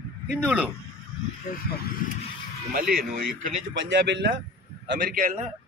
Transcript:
హిందువులు. మళ్ళీ నువ్వు ఇక్కడి నుంచి పంజాబ్ వెళ్ళినా, అమెరికా వెళ్ళినా.